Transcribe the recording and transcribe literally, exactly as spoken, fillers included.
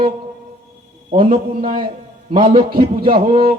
অন্নপূর্ণায় মা লক্ষ্মী পূজা হোক।